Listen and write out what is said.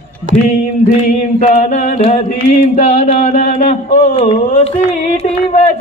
धीम धीम ताना ना धीम ताना ना ना ओ सीटी।